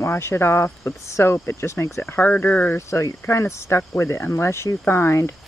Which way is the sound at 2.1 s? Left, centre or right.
Left.